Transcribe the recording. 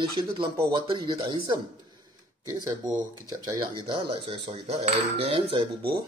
Tu terlampau watery, dia tak handsome. Okay, saya bubuh kicap cayak kita, light soy sauce kita, and then saya bubuh.